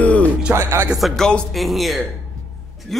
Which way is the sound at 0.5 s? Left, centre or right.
Right.